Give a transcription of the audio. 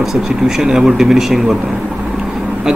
Substitution है वो diminishing होता है।